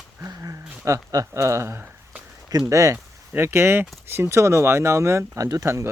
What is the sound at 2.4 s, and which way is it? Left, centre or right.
Speech, right.